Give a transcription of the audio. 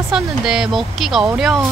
샀었는데 먹기가 어려운.